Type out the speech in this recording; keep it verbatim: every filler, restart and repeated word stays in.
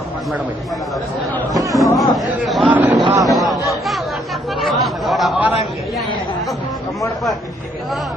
Madam.